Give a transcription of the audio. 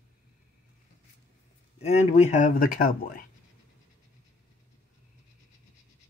And we have the cowboy.